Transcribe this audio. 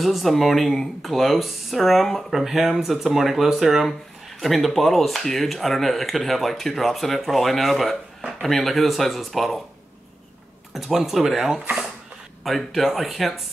This is the Morning Glow Serum from Hims. It's a Morning Glow Serum. I mean, the bottle is huge. I don't know, it could have like 2 drops in it for all I know, but I mean, look at the size of this bottle. It's 1 fluid ounce. I can't